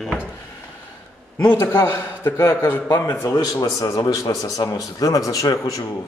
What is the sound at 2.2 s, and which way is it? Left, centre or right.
Speech, left.